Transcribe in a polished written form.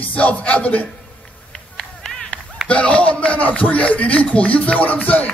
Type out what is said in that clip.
Self-evident that all men are created equal. You feel what I'm saying?